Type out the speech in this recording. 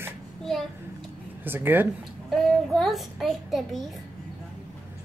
Yeah. Is it good? Girls like the beef.